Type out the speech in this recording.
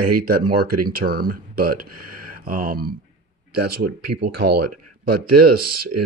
Hate that marketing term, but that's what people call it. But this,